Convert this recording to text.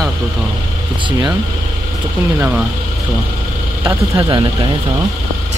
하나 또 더 붙이면 조금이나마 더 따뜻하지 않을까 해서.